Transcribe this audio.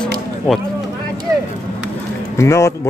Ot. Bundan ot.